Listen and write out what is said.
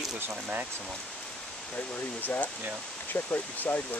Was my maximum. Right where he was at? Yeah. Check right beside where.